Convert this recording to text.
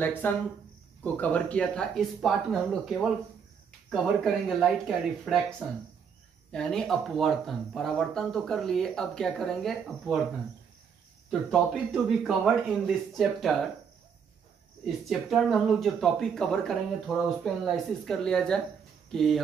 Reflection को cover किया था। इस पार्ट में हम लोग केवल कवर करेंगे लाइट का रिफ्रैक्शन यानी अपवर्तन। परावर्तन तो कर लिए, अब क्या करेंगे? अपवर्तन। तो topic to be covered in this chapter, इस चैप्टर में हम लोग जो टॉपिक कवर करेंगे थोड़ा उस पर एनालिसिस कर लिया जाए कि।